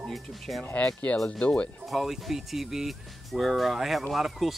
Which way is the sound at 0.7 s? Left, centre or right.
Left.